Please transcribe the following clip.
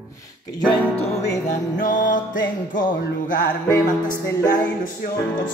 Que yo en tu vida no tengo lugar. Me mataste la ilusión con